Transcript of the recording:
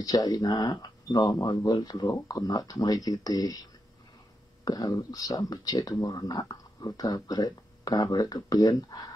ចៃណានាំឲ្យវិលទៅរកកំណត់ថ្មីទៀតទេ គេហៅសមុច្ឆេទមរណៈ ព្រោះថាការបរិនិព្វាន។